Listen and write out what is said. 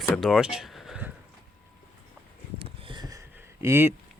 Це дощ. І.